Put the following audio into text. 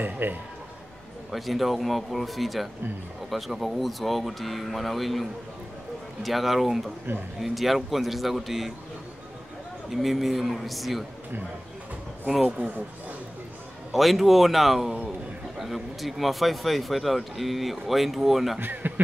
Vachiendawo kumaprofita, vakasvika pakuudzwawo kuti mwana wenyu ndiye akaromba, ndiye ari kukonzeresa kuti imimi murwisiwe kunokuku. Waindiona zvekuti kuma 55 waita kuti inini waindiona.